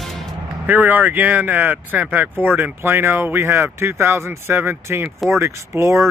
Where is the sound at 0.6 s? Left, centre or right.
Right.